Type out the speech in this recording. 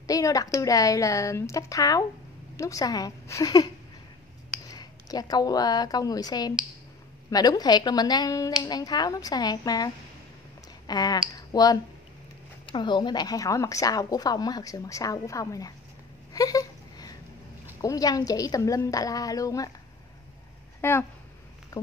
Tí nữa đặt tiêu đề là cách tháo nút sa hạt. Cho câu người xem. Mà đúng thiệt là mình đang tháo nút sa hạt mà. À quên, thường mấy bạn hay hỏi mặt sau của phong á, thật sự mặt sau của phong này nè. Cũng văn chỉ tùm lum tà la luôn á, thấy không? Cũng.